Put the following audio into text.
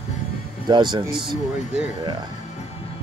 Dozens. 8 people right there. Yeah.